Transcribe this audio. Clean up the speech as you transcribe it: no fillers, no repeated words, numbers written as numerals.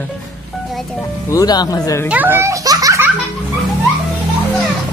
Coba, coba. Udah, nggak usah lihat.